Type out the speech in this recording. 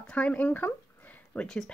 Part-time income, which is